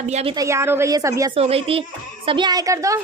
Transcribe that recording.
सबिया भी तैयार हो गई है, सबिया सो गई थी। सबिया आए कर दो।